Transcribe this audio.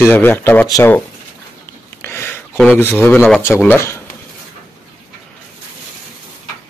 যাবে, একটা বাচ্চাও কোনো কিছু হবে না বাচ্চাগুলার।